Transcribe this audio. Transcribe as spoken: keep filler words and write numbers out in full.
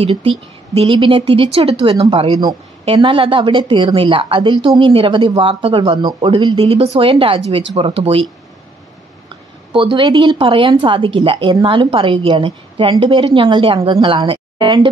തിരുത്തി ദിലീപിനെ തിരിച്ചെടുത്തുവെന്നും പറയുന്നു. എന്നാൽ അത് അവിടെ തീർന്നില്ല. അതിൽ തൂങ്ങി നിരവധി വാർത്തകൾ വന്നു. ഒടുവിൽ ദിലീപ് സ്വയം രാജിവെച്ച് പുറത്തുപോയി. പൊതുവേദിയിൽ പറയാൻ സാധിക്കില്ല, എന്നാലും പറയുകയാണ്. രണ്ടുപേരും ഞങ്ങളുടെ അംഗങ്ങളാണ്. രണ്ട്.